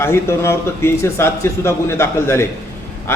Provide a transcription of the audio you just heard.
काही तरुणावर तर 307चे सुद्धा गुन्हे दाखल झाले.